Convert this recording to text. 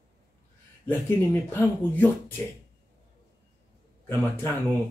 Lakini mipango yote kama tano.